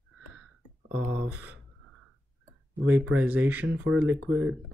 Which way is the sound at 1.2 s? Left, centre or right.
Centre.